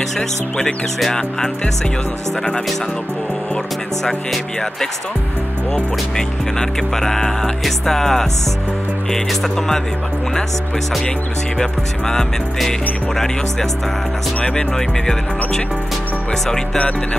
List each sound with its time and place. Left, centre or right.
6.1 s speech: centre
11.5 s speech: centre
14.4 s speech: centre
16.7 s speech: left